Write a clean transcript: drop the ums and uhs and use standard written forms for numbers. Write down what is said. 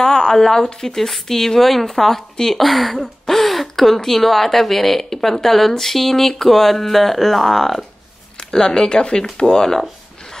All'outfit estivo, infatti, continuo ad avere i pantaloncini con la mega felpona.